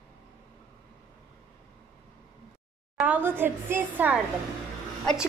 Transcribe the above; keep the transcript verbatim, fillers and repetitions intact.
Yağlı tepsiye serdim. Açık.